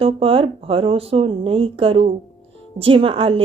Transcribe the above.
પર ભરોસો નહીં કરું, જેમાં આ.